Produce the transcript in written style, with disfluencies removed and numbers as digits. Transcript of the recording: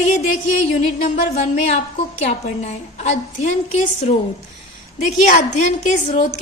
ये देखिए unit number 1 में आपको क्या पढ़ना है, अध्ययन के स्रोत। देखिए अध्ययन के स्रोत।